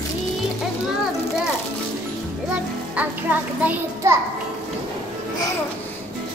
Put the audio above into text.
See, it's not a duck. It's like a crocodile duck.